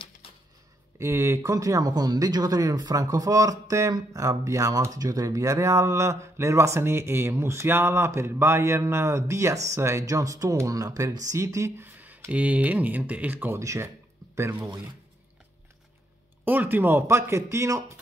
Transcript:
E continuiamo con dei giocatori del Francoforte, abbiamo altri giocatori del Villarreal, Leroy Sané e Musiala per il Bayern, Diaz e John Stone per il City e niente, il codice per voi. Ultimo pacchettino.